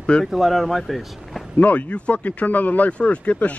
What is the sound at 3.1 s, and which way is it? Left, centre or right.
Speech, left.